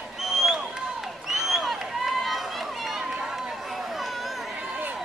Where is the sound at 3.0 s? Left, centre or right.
Centre.